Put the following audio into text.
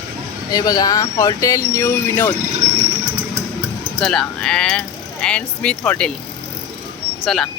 हे बघा, hotel new विनोद. चला, and Smith hotel. चला.